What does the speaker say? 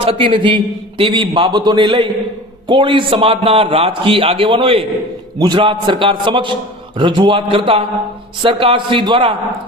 થતી નથી તેવી બાબતોને લઈ કોળી સમાજના રાજકીય આગેવાનોએ ગુજરાત સરકાર સમક્ષ રજૂઆત કરતા સરકારશ્રી દ્વારા.